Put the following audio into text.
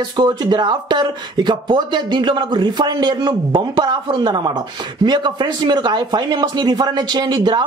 చేసుకోవచ్చు. There after ఇకపోతే దీంట్లో మనకు refer and earn bumper offer ఉందన్నమాట. మీ యొక్క ఫ్రెండ్స్ మీరు 5 మెంబర్స్ ని రిఫర్ అనేది చేయండి.